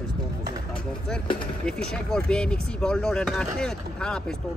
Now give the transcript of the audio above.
Տորմոզ օգտագործել։ Եվ հիշենք, որ BMX-ի բոլոր հնարքները ընդհանրապես։